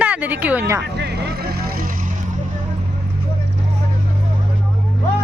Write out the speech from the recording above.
Nandini Kiunya.